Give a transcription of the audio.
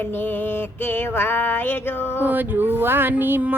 ને કહેવાય જો. જુવાની.